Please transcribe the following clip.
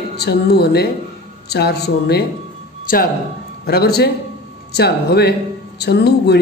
96 અને 404, બરાબર છે. ચાલો હવે 96 ગુણ્યા.